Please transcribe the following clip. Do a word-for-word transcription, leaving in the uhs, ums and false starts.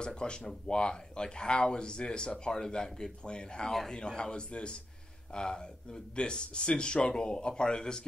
That question of why, like, how is this a part of that good plan? How, Yeah. Yeah. you know, how is this, uh, this sin struggle a part of this